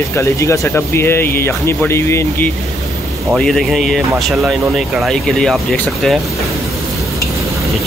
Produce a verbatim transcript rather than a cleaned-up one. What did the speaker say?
कलेजी का सेटअप भी है, ये यखनी पड़ी हुई है इनकी। और ये देखें, ये माशाल्लाह इन्होंने कढ़ाई के लिए आप देख सकते हैं। ये।